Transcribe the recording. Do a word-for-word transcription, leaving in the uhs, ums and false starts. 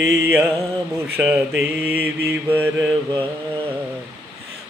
യാമുഷദേവി വരവായി.